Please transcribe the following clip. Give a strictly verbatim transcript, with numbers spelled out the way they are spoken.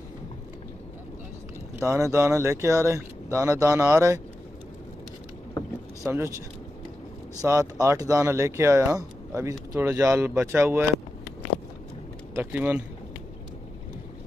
दाना दाना लेके आ रहे, दाना दाना आ रहे, समझो सात आठ दाना लेके आया। अभी थोड़ा जाल बचा हुआ है तकरीबन।